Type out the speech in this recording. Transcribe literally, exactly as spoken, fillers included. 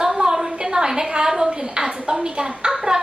ต้องรอรุ้นกันหน่อยนะคะ รวมถึงอาจจะต้องมีการอัพรา